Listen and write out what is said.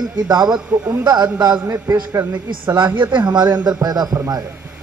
की दावत को उम्दा अंदाज में पेश करने की सलाहियतें हमारे अंदर पैदा फरमाए।